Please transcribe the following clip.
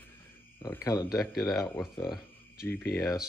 I kind of decked it out with a GPS.